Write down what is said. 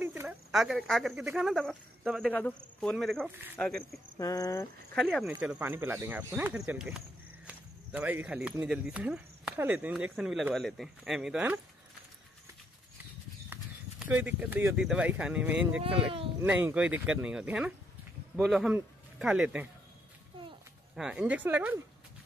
चला आकर आकर के दिखाना, दवा दवा दिखा दो, फोन में दिखाओ आकर के। हाँ खा लिया आपने, चलो पानी पिला देंगे आपको, है घर चल के। दवाई भी खा ली इतनी जल्दी से, है ना, खा लेते हैं, इंजेक्शन भी लगवा लेते हैं एमी तो, है ना, कोई दिक्कत नहीं होती दवाई खाने में, इंजेक्शन लग नहीं, कोई दिक्कत नहीं होती है ना। बोलो हम खा लेते हैं। हाँ इंजेक्शन लगवा लें।